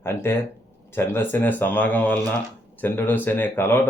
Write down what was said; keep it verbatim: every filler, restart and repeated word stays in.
అంటే చంద్రశని సమాగం వలన, చంద్రుడు శని కలవటం.